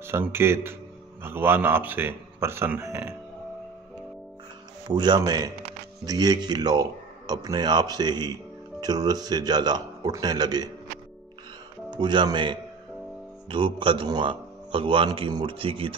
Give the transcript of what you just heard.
संकेत, भगवान आपसे प्रसन्न हैं। पूजा में दिए की लौ अपने आप से ही जरूरत से ज़्यादा उठने लगे। पूजा में धूप का धुआं भगवान की मूर्ति की।